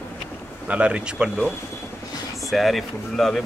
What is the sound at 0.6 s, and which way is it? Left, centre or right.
Speech, centre.